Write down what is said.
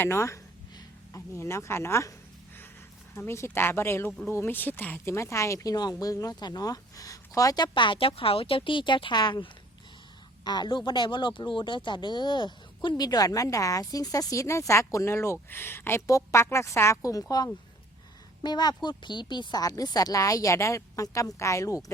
เนาะ อันนี้เนาะค่ะเนาะ ไม่ชิตาบ่ได้รูปรูไม่ชิตาสิมาทายให้พี่น้องเบิ่งเนาะจ้ะเนาะ ขอเจ้าป่าเจ้าเขาเจ้าที่เจ้าทาง ลูกบ่ได้มาลบหลู่เด้อจ้ะเด้อคุณบิดอนมันดา สิ่งศักดิ์สิทธิ์ในสากลโลกให้ปกปักรักษาคุ้มครอง ไม่ว่าพูดผีปีศาจหรือสัตว์ร้ายอย่าได้มากำกายลูก